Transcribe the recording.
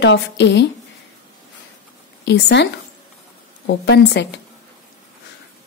Of A is an open set.